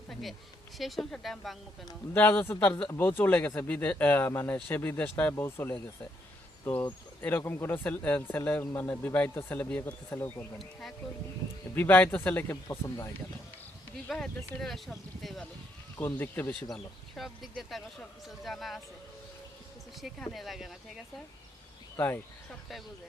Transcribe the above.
থাকে, সেই সংসারটা আমি ভাঙবো কেন? দেখা যাচ্ছে তার বউ চলে গেছে বিদেশ, মানে সে বিদেশ, তাই বউ চলে গেছে, তো এরকম কোনো ছেলে মানে বিবাহিত ছেলে বিয়ে করতে ছেলেও করবেন? হ্যাঁ, করবো। বিবাহিত ছেলেকে পছন্দ হয় কেন? বিবাহিত ছেলেরা সব দিক দিয়েই ভালো। কোন দিকটা বেশি ভালো? সব দিক দিয়ে তাকে সব কিছু জানা আছে, কিছু শেখানে লাগে না, ঠিক আছে? তাই? সবটাই বুঝে।